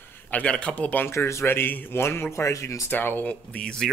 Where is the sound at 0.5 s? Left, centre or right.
Left.